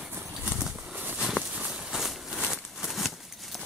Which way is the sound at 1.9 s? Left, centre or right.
Centre.